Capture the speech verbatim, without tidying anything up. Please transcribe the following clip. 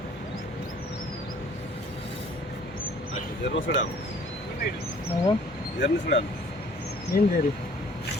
આ ઝેરનો સડાનો. હા. ઝેરનો સડાનો. એમ ઝેરી.